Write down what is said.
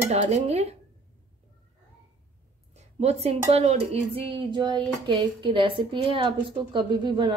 डालेंगे। बहुत सिंपल और इजी जो है ये केक की रेसिपी है, आप इसको कभी भी बना।